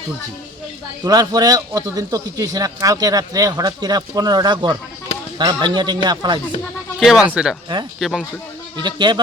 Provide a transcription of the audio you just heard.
তুলছি। তোলার পরে অতদিন তো কিছু হয়েছে না। কালকে রাত্রে হঠাৎ করে 15টা ঘর তারা ভাঙিয়া টেঙ্গিয়া ফেলাই দিছে। কে ভাঙছে এটা? হ্যাঁ? কে ভাঙছে? এটা কে?